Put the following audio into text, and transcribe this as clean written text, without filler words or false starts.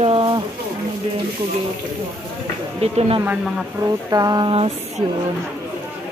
Ano din, kugeto. Dito naman mga prutas, yun.